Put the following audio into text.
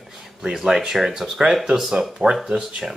Please like, share, and subscribe to support this channel.